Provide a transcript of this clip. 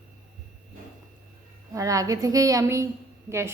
আর আগে থেকেই আমি গ্যাস।